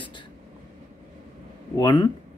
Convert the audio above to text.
1.